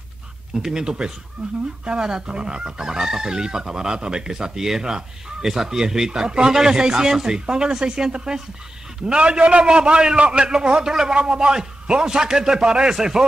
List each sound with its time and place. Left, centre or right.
0.6 s a man's voice: centre